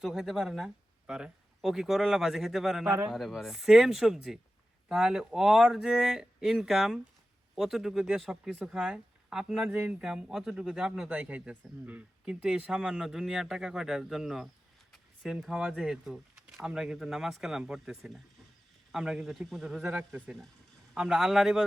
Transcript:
খাইতে পারে না? পারে। ও কি করলা ভাজি খাইতে পারে না? পারে। পারে পারে। সেম সবজি। তাহলে ওর যে ইনকাম অতটুকু দিয়ে সবকিছু খায়, আপনার যে ইনকাম অতটুকু দিয়ে আপনিও তাই খাইতেছেন। কিন্তু এই সামান্য দুনিয়ার টাকা কয়টার জন্য সেম খাওয়া যেহেতু, আমরা কিন্তু নামাজ কালাম পড়তেছি না, আমরা কিন্তু ঠিকমতো রোজা রাখতেছি না, আমরা আল্লাহর ইবাদত।